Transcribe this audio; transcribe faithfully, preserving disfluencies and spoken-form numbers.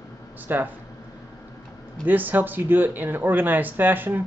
stuff. This helps you do it in an organized fashion.